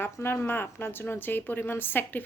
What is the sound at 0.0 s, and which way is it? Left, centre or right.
Speech, left.